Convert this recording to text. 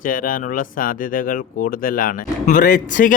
ചേരാനുള്ള സാധ്യതകൾ കൂടുതലാണ്. വൃശ്ചിക.